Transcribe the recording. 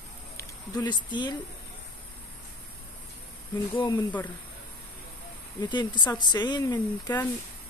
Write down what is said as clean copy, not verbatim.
دول ستيل من جوه ومن بره، 299 من كام؟